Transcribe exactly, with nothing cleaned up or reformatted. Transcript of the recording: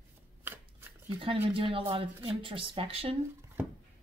You've kind of been doing a lot of introspection.